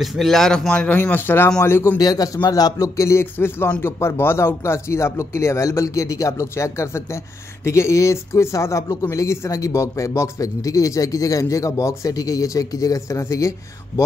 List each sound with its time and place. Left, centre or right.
0.0 s a man's voice: centre
0.7 s speech: left
2.0 s a man's voice: left
2.8 s speech: left